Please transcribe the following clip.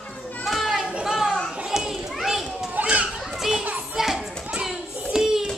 My mom gave me 50 cents to see.